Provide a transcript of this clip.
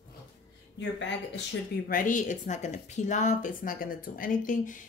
Your bag should be ready. It's not going to peel off. It's not going to do anything.